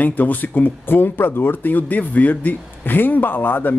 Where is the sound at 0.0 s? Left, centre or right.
Left.